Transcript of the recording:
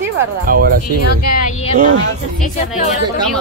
Sí, ¿verdad? Ahora sí. Y yo que ayer la Melissa sí se reía conmigo.